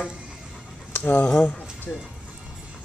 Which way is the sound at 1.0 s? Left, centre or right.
Left.